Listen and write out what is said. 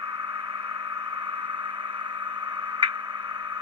(no speech)